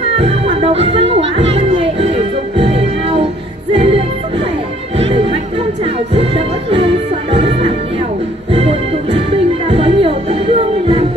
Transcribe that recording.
Các hoạt động văn hóa, văn nghệ, thể dục, thể thao, rèn luyện sức khỏe, đẩy mạnh phong trào giúp đỡ nhau xóa đói giảm nghèo. Hội cựu chiến binh đã có nhiều tấm gương làm.